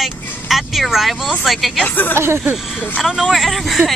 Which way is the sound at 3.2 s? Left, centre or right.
Centre.